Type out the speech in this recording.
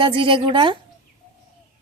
জিরে গুঁড়া।